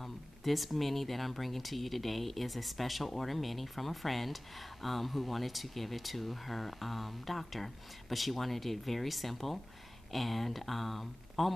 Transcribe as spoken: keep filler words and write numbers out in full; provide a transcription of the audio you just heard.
Um, this mini that I'm bringing to you today is a special order mini from a friend um, who wanted to give it to her um, doctor, but she wanted it very simple and um, almost.